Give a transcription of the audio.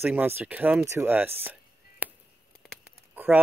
Monster, come to us. Crawl.